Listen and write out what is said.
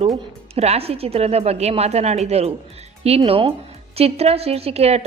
ರಾಶಿ ಚಿತ್ರದ ಬಗ್ಗೆ ಮಾತನಾಡಿದರು. ಇನ್ನು ಚಿತ್ರ ಶೀರ್ಷಿಕೆಯ.